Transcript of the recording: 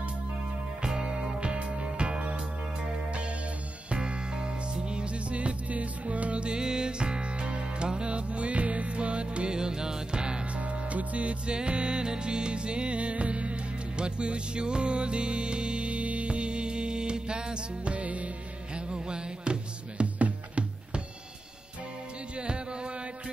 It seems as if this world is caught up with what will not last, puts its energies in to what will surely pass away. Have a white Christmas. Did you have a white Christmas?